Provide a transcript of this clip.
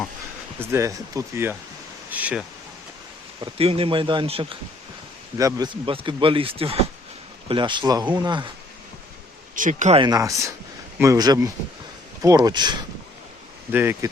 Тут є ще спортивний майданчик для баскетболістів. Пляж Лагуна. Чекай нас. Ми вже поруч. Деякі.